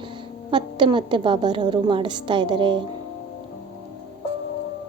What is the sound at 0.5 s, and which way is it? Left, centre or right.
A woman's voice, centre.